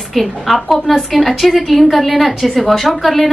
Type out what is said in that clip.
Skin, आपको अपना skin अच्छे से क्लीन कर लेना, अच्छे से वॉश आउट कर लेना।